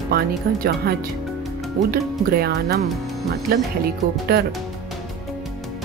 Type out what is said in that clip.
पानी का जहाज। उदग्रयानम मतलब हेलीकॉप्टर।